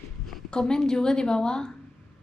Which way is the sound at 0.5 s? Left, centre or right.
Centre.